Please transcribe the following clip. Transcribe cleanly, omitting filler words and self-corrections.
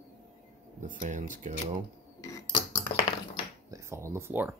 The fans go, they fall on the floor.